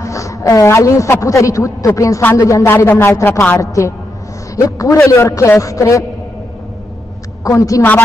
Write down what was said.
all'insaputa di tutto, pensando di andare da un'altra parte. Eppure le orchestre continuavano.